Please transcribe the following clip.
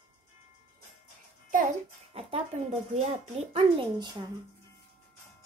तर आता आपण बघूया आपली ऑनलाईन शाळा.